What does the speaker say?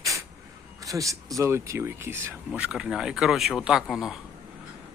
Хтось залетів, якийсь мошкарня. І, коротше, отак воно.